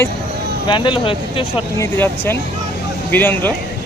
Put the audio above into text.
ব্যান্ডেল হয়ে তৃতীয় শটটি নিতে যাচ্ছেন বীরেন্দ্র।